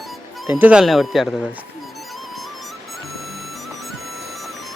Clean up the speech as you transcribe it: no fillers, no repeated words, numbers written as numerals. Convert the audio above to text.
त्यांच्या चालण्यावरती अर्धा तास.